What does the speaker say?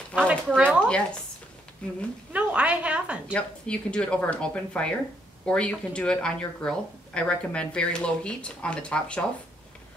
On a grill? Yeah, yes. Mm-hmm. No, I haven't. Yep. You can do it over an open fire, or you can do it on your grill. I recommend very low heat on the top shelf.